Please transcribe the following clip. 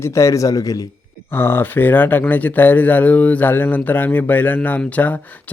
तयारी चालू केली. फेरा टाकण्याची तयारी चालू झाल्यानंतर आम्ही बैलांना आमच्या.